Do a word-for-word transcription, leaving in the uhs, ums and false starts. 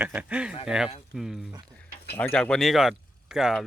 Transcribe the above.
นะครับอืม หลังจากวันนี้ก็ก็